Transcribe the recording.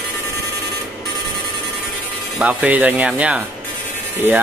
Bao phê cho anh em nhá. Thì.